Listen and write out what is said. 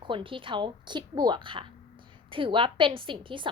คนที่เขาคิดบวกค่ะ ถือว่าเป็นสิ่งที่ส